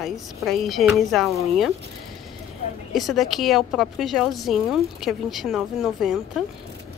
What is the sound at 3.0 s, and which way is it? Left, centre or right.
A woman's voice, centre.